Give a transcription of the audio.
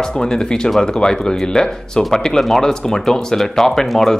வந்து இந்த ஃபீச்சர் வரதுக்கு வாய்ப்புகள் இல்லை. ஸோ பர்டிகுலர் மாடல்ஸ்க்கு மட்டும் சில top and models.